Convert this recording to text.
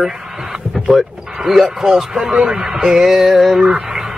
But we got calls pending, and